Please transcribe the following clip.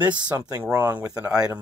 Missed something wrong with an item.